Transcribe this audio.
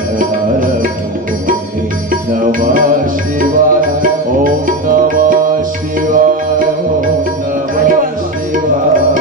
हर भोले नमः शिवाय, ओम नमः शिवाय, ओम नमः शिवाय.